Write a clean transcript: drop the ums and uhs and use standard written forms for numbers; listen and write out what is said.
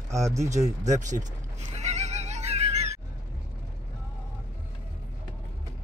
A DJ Depsi.